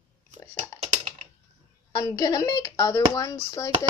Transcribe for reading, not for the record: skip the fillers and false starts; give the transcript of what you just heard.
With that. I'm gonna make other ones like this.